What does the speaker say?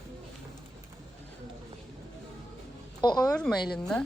O ağır mı elinde?